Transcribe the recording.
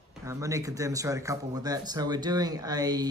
Monique can demonstrate a couple with that. So we're doing a